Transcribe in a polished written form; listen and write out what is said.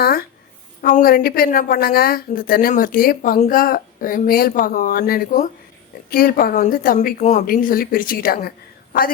அவங்க ரெண்டு பேரும் என்ன பண்ணாங்க, அந்த தென்னை மரத்தையே பங்காக மேல் பாகம் அண்ணனுக்கும் கீழ்ப்பாகம் வந்து தம்பிக்கும் அப்படின்னு சொல்லி பிரிச்சுக்கிட்டாங்க. அது.